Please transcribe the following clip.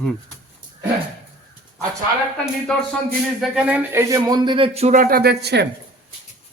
আচ্ছা, আর একটা নিদর্শন জিনিস দেখে নেন, এই যে মন্দিরের চূড়াটা দেখছেন।